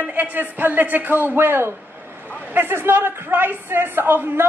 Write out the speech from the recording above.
It is political will. This is not a crisis of